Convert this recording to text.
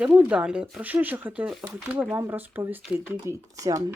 Йдемо далі. Про що я ще хотіла вам розповісти? Дивіться.